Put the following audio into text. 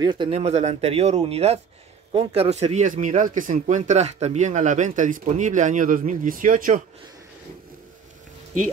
Tenemos a la anterior unidad con carrocería Esmiral que se encuentra también a la venta disponible, año 2018. Y